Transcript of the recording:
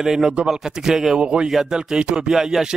Gobolka Tigreega ee waqooyiga dalka Itoobiya ayaa.